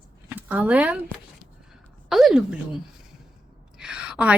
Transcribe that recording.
Але люблю. А,